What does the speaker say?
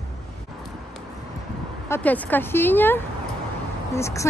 Опять кофейня. Здесь,